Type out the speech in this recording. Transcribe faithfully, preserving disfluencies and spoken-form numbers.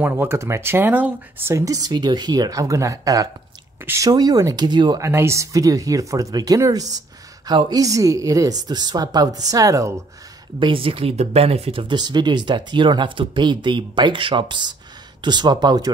Welcome to my channel. So in this video here, I'm gonna uh, show you and give you a nice video here for the beginners, how easy it is to swap out the saddle. Basically, the benefit of this video is that you don't have to pay the bike shops to swap out your